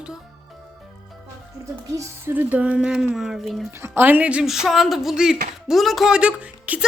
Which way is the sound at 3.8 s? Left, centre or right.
Right.